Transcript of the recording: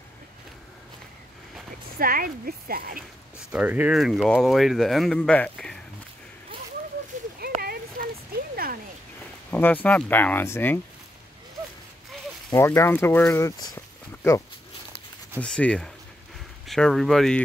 Side to side. Start here and go all the way to the end and back. I don't want to go to the end. I just want to stand on it. Well, that's not balancing. Walk down to where that's... Go. Let's see. Show everybody.